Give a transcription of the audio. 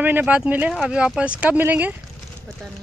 महीने बाद मिले, अभी वापस कब मिलेंगे? पता नहीं।